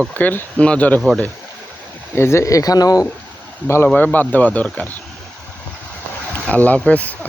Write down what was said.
পক্ষের নজরে পড়ে। এই যে এখানেও ভালোভাবে বাদ দেওয়া দরকার। আল্লাহ হাফেজ।